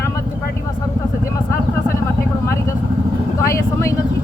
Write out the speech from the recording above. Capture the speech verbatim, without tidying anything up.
આમ આદમી પાર્ટીમાં સારું થશે, જેમાં સારું થશે ને એમાં ઠેકડો મારી જશું. તો આ એ સમય નથી.